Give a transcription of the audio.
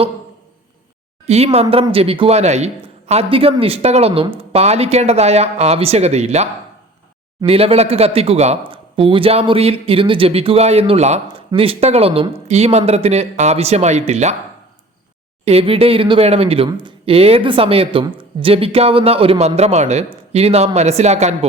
ഈ മന്ത്രം ജപിക്കുവാനായി അധികം നിഷ്ഠകളൊന്നും പാലിക്കേണ്ടതായ ആവശ്യകതയില്ല. നിലവിളക്ക് കത്തിക്കുക, പൂജാമുറിയിൽ ഇരുന്ന് ജപിക്കുക എന്നുള്ള നിഷ്ഠകളൊന്നും ഈ മന്ത്രത്തിന് ആവശ്യമായിട്ടില്ല. എവിടെ ഇരുന്ന് വേണമെങ്കിലും ഏത് സമയത്തും ജപിക്കാവുന്ന ഒരു മന്ത്രമാണ് ഇനി നാം മനസ്സിലാക്കാൻ.